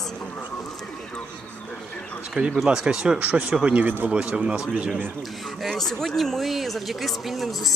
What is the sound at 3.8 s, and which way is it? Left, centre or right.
Speech, right.